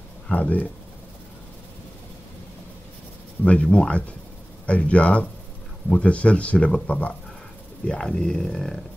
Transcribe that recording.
هذه مجموعة أشجار متسلسلة بالطبع، يعني.